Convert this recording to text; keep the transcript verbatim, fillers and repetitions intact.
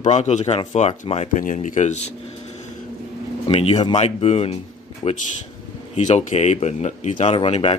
Broncos are kind of fucked, in my opinion, because, I mean, you have Mike Boone, which he's okay, but he's not a running back.